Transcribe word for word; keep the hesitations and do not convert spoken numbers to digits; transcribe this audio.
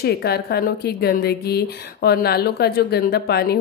कारखानों की गंदगी और नालों का जो गंदा पानी।